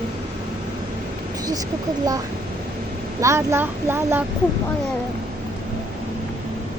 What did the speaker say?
Przycisk tylko dla kupa, nie wiem.